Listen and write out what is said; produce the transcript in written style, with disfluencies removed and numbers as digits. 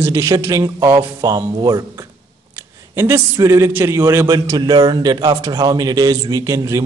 Deshuttering of formwork. In this video lecture, you are able to learn that after how many days we can